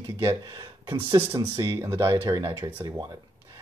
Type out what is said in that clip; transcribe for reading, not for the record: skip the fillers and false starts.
Could get consistency in the dietary nitrates that he wanted.